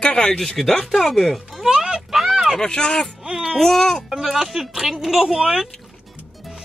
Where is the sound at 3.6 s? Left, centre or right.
Centre.